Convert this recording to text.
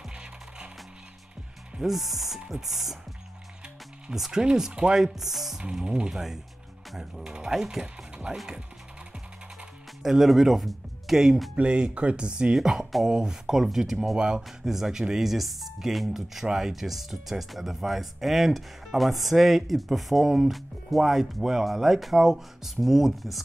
The screen is quite smooth. I like it. I like it. A little bit of gameplay courtesy of Call of Duty Mobile. This is actually the easiest game to try just to test a device, and I must say it performed quite well. I like how smooth the